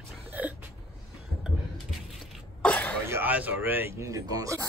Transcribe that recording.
Bro, your eyes are red. You need to go.